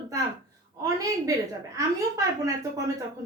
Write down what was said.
দাম অনেক বেড়ে যাবে, আমিও পারবো না এত কমে তখন।